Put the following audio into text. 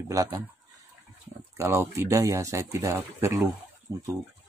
Belakang. Kalau tidak ya saya tidak perlu untuk.